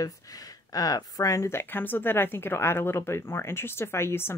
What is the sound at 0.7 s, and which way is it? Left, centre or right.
Speech, left.